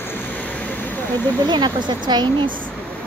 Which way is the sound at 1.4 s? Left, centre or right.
Right.